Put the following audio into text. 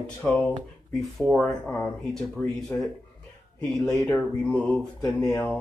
Toe before he debrides it. He later removed the nail.